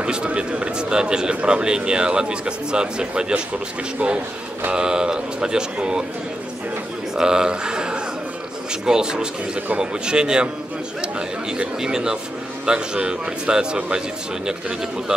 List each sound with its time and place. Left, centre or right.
0.0 s a man's voice: centre
7.2 s a man's voice: centre